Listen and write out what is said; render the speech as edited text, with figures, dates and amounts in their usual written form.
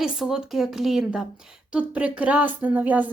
Солодкий, як Лінда. Тут прекрасне нав'язане.